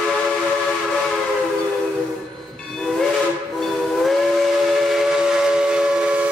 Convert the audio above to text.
(no speech)